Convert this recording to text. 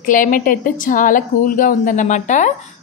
Climate అయితే చాలా కూల్గా ఉందన్నమాట.